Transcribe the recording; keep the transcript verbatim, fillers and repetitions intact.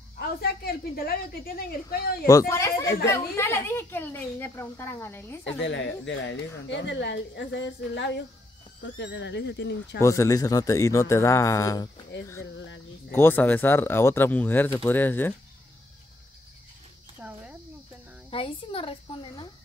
Ah, o sea que el pintalabio que tiene en el cuello y el Pues, Por eso le pregunté, le dije que le, le preguntaran a la Elisa. Es de la, de la Elisa, entonces. Es de la, o sea, es su labio. Porque de la Elisa tiene un chavo. Pues Elisa no te, y no te da Sí, es de la Elisa. Cosa besar a otra mujer, se podría decir. A ver, no sé nada. Ahí sí no responde nada.